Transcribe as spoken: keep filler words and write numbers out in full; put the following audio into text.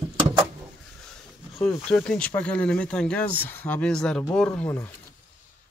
Xo'p, to'rtinchi pokoleniya metan gaz, A B Slari bor mana.